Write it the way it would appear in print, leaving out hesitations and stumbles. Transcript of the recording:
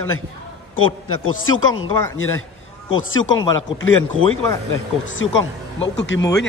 Đây, cột là cột siêu cong các bạn ạ, như đây. Cột siêu cong và là cột liền khối các bạn ạ. Đây, cột siêu cong, mẫu cực kỳ mới này.